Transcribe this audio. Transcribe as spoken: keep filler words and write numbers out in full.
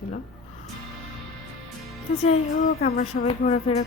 তো যাই হোক, আমরা সবাই ঘোরাফেরা।